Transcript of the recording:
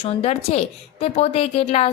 સુંદર છે, તે પોતે કેટલા.